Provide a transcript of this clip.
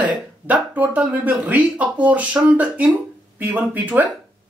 That total will be reapportioned in P1, P2 and